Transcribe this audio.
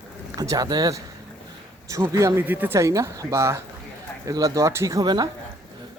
যাদের ছবি আমি দিতে চাই না বা এগুলো দেওয়া ঠিক হবে না।